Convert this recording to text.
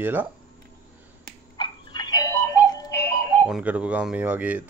කියලා. ඔන් කරපු ගමන් මේ වගේ.